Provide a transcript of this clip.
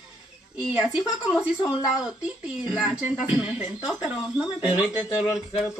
Y así fue como se hizo a un lado Titi, la Chenta se me enfrentó, pero no me pegó. Pero ahorita este dolor que claro.